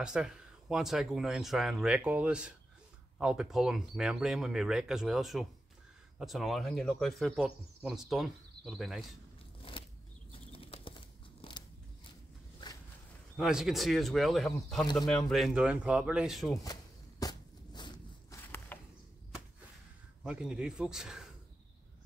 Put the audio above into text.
Once I go now and try and rake all this, I'll be pulling membrane with my rake as well, so that's another thing you look out for, but when it's done, it'll be nice. Now, as you can see as well, they haven't pinned the membrane down properly, so what can you do, folks?